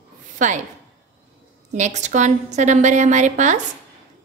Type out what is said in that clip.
5। Next कौन सा number है हमारे पास?